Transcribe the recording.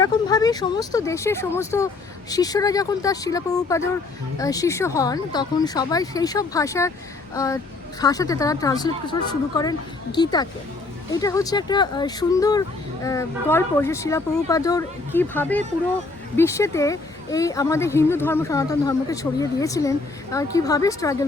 এরকমভাবেই সমস্ত দেশের সমস্ত শিষ্যরা যখন তার শ্রীল প্রভুপাদর শিষ্য হন, তখন সবাই সেই সব ভাষাতে তারা ট্রান্সলেট করা শুরু করেন গীতাকে। এটা হচ্ছে একটা সুন্দর গল্প যে শ্রীল প্রভুপাদর কীভাবে পুরো বিশ্বেতে এই আমাদের হিন্দু ধর্ম, সনাতন ধর্মকে ছড়িয়ে দিয়েছিলেন আর কীভাবে স্ট্রাগল।